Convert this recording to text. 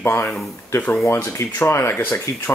Buying them different ones and keep trying. I guess I keep trying.